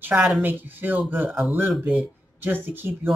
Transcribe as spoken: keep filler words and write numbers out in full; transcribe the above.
try to make you feel good a little bit just to keep you